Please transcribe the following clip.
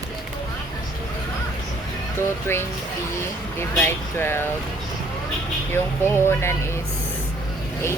220 divide 12. Yung puhunan is